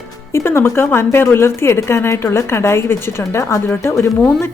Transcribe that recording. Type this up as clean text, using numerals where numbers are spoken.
ഇപ്പം നമുക്ക് വൻപയർ ഉലർത്തിയെടുക്കാനായിട്ടുള്ള കടായി വെച്ചിട്ടുണ്ട്. അതിലോട്ട് ഒരു 3